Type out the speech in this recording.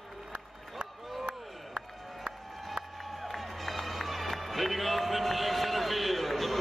Leading off and playing center field, number